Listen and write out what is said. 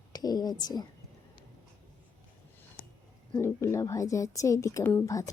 ঠিক আছে, আলুগুলো ভাজা হচ্ছে। এইদিকে আমি ভাত।